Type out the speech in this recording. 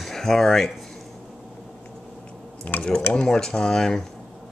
All right, I'll do it one more time.